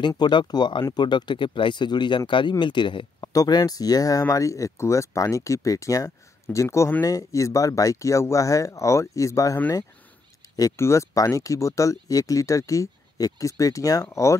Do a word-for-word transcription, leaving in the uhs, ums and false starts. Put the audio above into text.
Product व अन्य product के प्राइस से जुड़ी जानकारी मिलती रहे। तो फ्रेंड्स, यह है हमारी एक्वेस पानी की पेटियां जिनको हमने इस बार बाई किया हुआ है और इस बार हमने एक्वेस पानी की बोतल एक लीटर की इक्कीस पेटियां और।